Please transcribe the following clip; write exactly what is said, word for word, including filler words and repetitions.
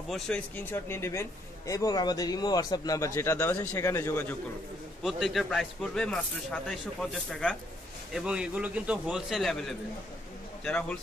অবশ্যই স্ক্রিনশট নিয়ে নেবেন এবং আমাদের imo WhatsApp number যেটা দেওয়া আছে সেখানে যোগাযোগ করুন। প্রত্যেকটার প্রাইস পড়বে মাত্র সাতাইশশো পঞ্চাশ টাকা এবং এগুলো কিন্তু হোলসেল অ্যাভেলেবেল। যারা হোলসেল।